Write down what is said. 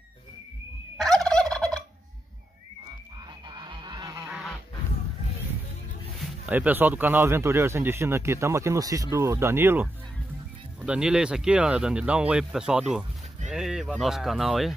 Aí pessoal do canal Aventureiro Sem Destino aqui, estamos aqui no sítio do Danilo. O Danilo é esse aqui, ó, Danilo, dá um oi pro pessoal do nosso canal aí.